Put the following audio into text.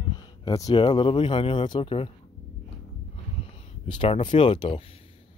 That's, yeah, a little behind you. That's okay. You're starting to feel it, though.